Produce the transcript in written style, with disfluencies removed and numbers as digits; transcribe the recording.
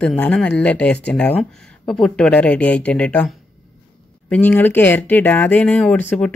തിന്നാനും നല്ല ടേസ്റ്റ് ഉണ്ടാകും. അപ്പോൾ പുട്ട് ഇവിടെ റെഡി ആയിട്ടുണ്ട് കേട്ടോ. അപ്പം നിങ്ങൾ ക്യാരറ്റ് ഇടാതെയാണ് ഓട്സ് പുട്ട്.